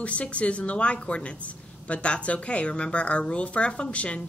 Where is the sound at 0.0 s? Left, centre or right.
Left.